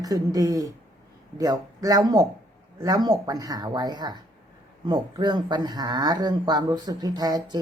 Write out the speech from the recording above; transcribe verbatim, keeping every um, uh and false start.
คืนดี เดี๋ยวแล้วหมกแล้วหมกปัญหาไว้ค่ะ หมกเรื่องปัญหาเรื่องความรู้สึกที่แท้จริง